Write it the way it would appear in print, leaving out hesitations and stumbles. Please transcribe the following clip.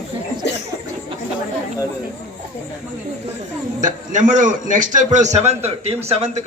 Number next ఇప్పుడు seventh team, seventh.